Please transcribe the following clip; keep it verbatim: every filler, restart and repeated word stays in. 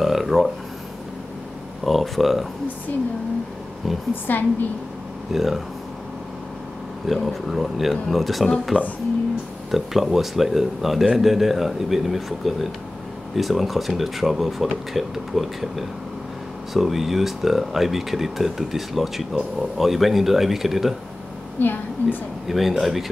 Uh, rod of uh, You see the hmm. It's sandy. Yeah, yeah, of rod. Yeah, no, just now the plug. The plug was like uh, uh, there, there, there. Uh, wait, let me focus it. This is the one causing the trouble for the cat, the poor cat there. So we used the I V catheter to dislodge it, or, or, or it went into the I V catheter? Yeah, inside. It, it went in the I V catheter.